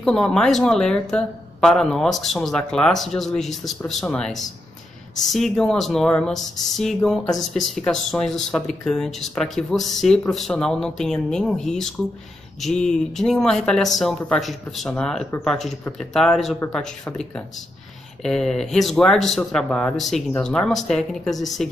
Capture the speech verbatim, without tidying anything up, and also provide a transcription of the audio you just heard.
Mais um alerta para nós que somos da classe de azulejistas profissionais. Sigam as normas, sigam as especificações dos fabricantes para que você, profissional, não tenha nenhum risco de, de nenhuma retaliação por parte de profissionais, por parte de proprietários ou por parte de fabricantes. É, resguarde o seu trabalho seguindo as normas técnicas e seguindo